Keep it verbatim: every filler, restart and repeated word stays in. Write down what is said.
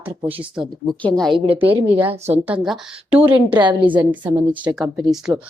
పోషిస్తోంది. ముఖ్యంగా ఈవిడ పేరు మీద సొంతంగా టూర్ అండ్ ట్రావెలిజానికి సంబంధించిన కంపెనీస్ లో.